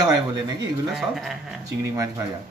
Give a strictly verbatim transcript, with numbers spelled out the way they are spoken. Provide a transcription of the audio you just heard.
হয় বলে নাকি এগুলো সব? হ্যাঁ, হ্যাঁ। চিংড়ি মাছ ভাজা।